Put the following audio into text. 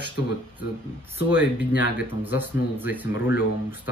Что вот Цой, бедняга, там заснул за этим рулем.